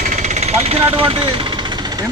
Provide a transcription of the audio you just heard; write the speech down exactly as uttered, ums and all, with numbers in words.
పలికినటువంటి.